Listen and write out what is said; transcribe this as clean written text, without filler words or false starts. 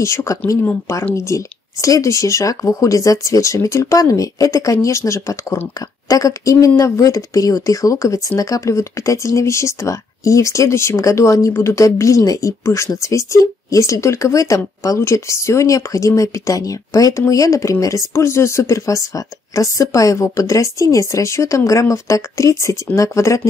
еще как минимум пару недель. Следующий шаг в уходе за отцветшими тюльпанами – это, конечно же, подкормка, так как именно в этот период их луковицы накапливают питательные вещества, и в следующем году они будут обильно и пышно цвести, если только в этом получат все необходимое питание. Поэтому я, например, использую суперфосфат, рассыпаю его под растения с расчетом граммов так 30 на квадратный